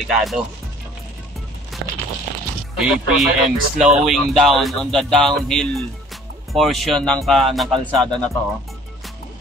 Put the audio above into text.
Delikado. APM slowing down on the downhill portion ng kalsada na to. Oh.